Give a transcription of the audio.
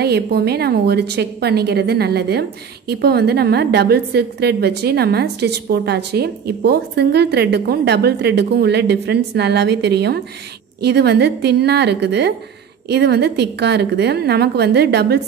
எப்போவுமே நம்ம ஒரு செக் பண்ணிக்கிறது நல்லது. இப்போ வந்து நம்ம double silk thread வச்சு நம்ம ஸ்டிச் போட்டாச்சு. இப்போது சிங்கிள் த்ரெட்டுக்கும் டபுள் த்ரெட்டுக்கும் உள்ள டிஃப்ரென்ஸ் நல்லாவே தெரியும். இது வந்து தின்னாக இருக்குது, இது வந்து திக்காக இருக்குது. நமக்கு வந்து டபுள்